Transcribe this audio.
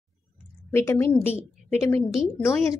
Vitamin D. Vitamin D நோய் எதிர்ப்பு.